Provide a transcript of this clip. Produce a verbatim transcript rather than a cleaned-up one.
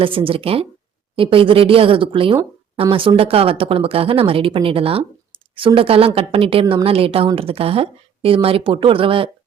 செஞ்சுருக்கேன். இப்போ இது ரெடி ஆகிறதுக்குள்ளேயும் நம்ம சுண்டக்காய் வத்த குழம்புக்காக நம்ம ரெடி பண்ணிடலாம். சுண்டக்காயெல்லாம் கட் பண்ணிகிட்டே இருந்தோம்னா லேட் ஆகுன்றதுக்காக இது மாதிரி போட்டு ஒரு தடவை.